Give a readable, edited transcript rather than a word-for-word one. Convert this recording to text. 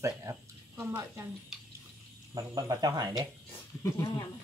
แสบ ความเบาจัง มันเจ้าหายเด้ ยัง